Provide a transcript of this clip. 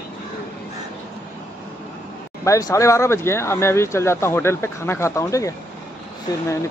भाई 12:30 बज गए हैं, अब मैं अभी चल जाता हूँ होटल पे, खाना खाता हूँ, ठीक है। फिर मैं।